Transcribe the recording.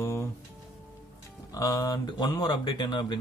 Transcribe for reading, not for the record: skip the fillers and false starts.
And one more update என்ன அப்படின்னா,